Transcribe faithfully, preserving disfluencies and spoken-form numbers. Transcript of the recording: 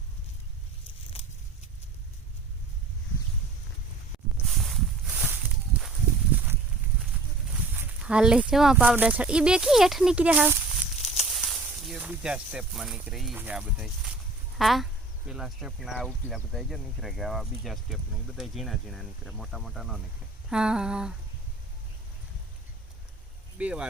હાલે જવા પાવડર છ એ બે કી હેઠ નીકળ્યા હાવ. એ બીજા સ્ટેપમાં નીકળે ઈ છે આ બધા. હા. પેલા સ્ટેપના આ ઉપલા બધા જો નીકળે ગયા, આ બીજા સ્ટેપના એ બધા ઝીણા ઝીણા નીકળે, મોટા મોટા ન નીકળે. હા હા. બે વાર.